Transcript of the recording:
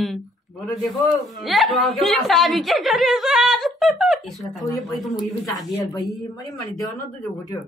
बोलो देखो ये भाभी क्या करे सर? तो ये भाई तुम ये भी जादी है भाई मणि मणि देव न तुझे घोट्यो।